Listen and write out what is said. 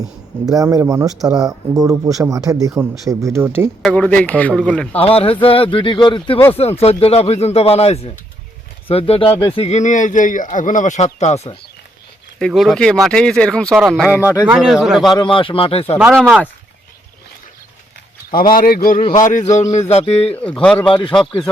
গ্রামের মানুষ তারা গরু পোষে মাঠে। দেখুন সেই ভিডিওটি। গরু দিয়ে শুরু করলেন। আমার হয়েছে দুটি গরু বছর 14টা পর্যন্ত বানাইছে, 14টা বেশি কিনি এই যে এখন আবার 7টা আছে। এই গরু কি মাঠেই এরকম চড়ান নাকি? হ্যাঁ, মাঠে চড়াই। আমরা 12 মাস মাঠে চড়াই। 12 মাস। আমার এই গরুর বাড়ি, জমি জাতি, ঘর বাড়ি সব কিছু।